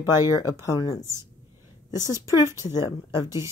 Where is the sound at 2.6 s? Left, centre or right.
Centre.